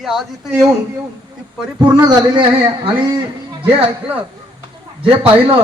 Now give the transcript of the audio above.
आज इथे येऊन ती परिपूर्ण झालेली आहे आणि जे ऐकलं, जे पाहिलं.